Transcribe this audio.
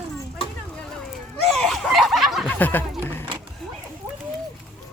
วันที่ 1อย่าลืม